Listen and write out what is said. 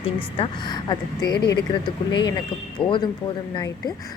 Things தான். அதை தேடி எடுக்கிறதுக்குள்ளே எனக்கு போதும் போதும்னு ஆயிட்டு.